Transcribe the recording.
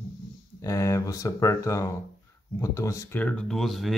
Você aperta o botão esquerdo duas vezes.